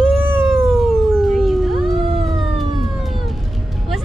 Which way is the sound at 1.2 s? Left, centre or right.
Centre.